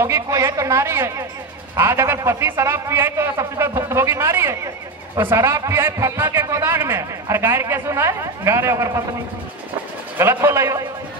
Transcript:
भोगी कोई है तो नारी है। आज अगर पति शराब पिए है तो सबसे ज्यादा भुक्तभोगी नारी है। तो शराब पिए है फलना के गोदान में और गायर के सुना है गारे ओकर पत्नी। गलत बोल रही हो।